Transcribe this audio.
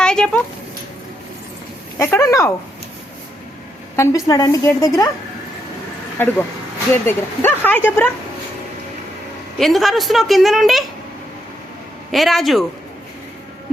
Hi చెప్పు. ఎక్కడున్నావు? కనిపిస్తున్నాడండి gate దగ్గర? అడుగో గేట్ దగ్గర. దా హాయ్ చెప్పురా. ఎందుకు అరుస్తున్నావు కింద నుండి? ఏ రాజు?